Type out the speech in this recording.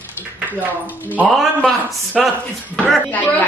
On my son's birthday.